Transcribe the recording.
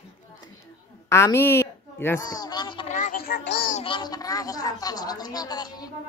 A mi... Jedan. Vremenska prognoza sutra, vremenska prognoza sutra će biti.